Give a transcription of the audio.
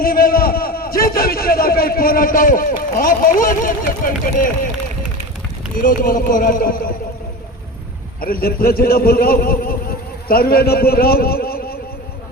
వేల జీతం ఇచ్చేదాకా ఈ పోరాటం ఆపము అని చెప్పడానికనే ఈరోజు మన పోరాటం. అరే, లెప్రసీ డబ్బులు రావు, సర్వే డబ్బులు రావు.